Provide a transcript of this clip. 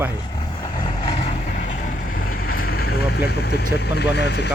आहे. तेव्हा प्लॅटफॉर्मचं छत पण बनवायचं काम.